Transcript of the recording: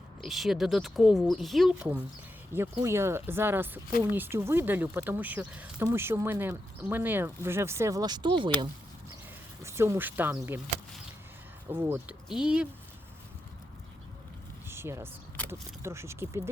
Ще додаткову гілку, яку я зараз повністю видалю, тому що мене вже все влаштовує в цьому штамбі. Вот. І ще раз, тут трошечки піде.